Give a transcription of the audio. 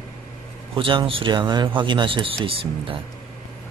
포장 수량을 확인하실 수 있습니다.